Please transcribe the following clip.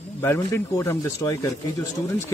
Badminton court हम destroy करके जो स्टूडेंट्स।